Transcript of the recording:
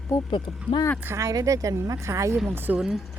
ปุ๊บแล้วก็มาขายเลยเด้อจ้ะนี่มาขายอยู่หม่องศูนย์